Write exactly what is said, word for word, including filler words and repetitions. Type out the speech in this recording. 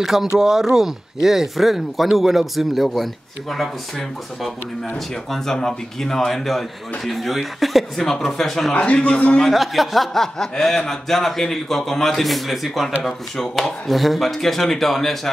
Welcome to our room. Yeah, friend, kwani ukwenda kuswim leo kwani? Sikwenda kuswim kwa sababu nimeachia kwanza mabeginner waende wa- wajienjoy. Sisi ma professional tuingie kwa maji kesho. Eh, na jana pia nilikuwa kwa maji, ni vile sikuwa nataka kushow off. But kesho nitaonesha.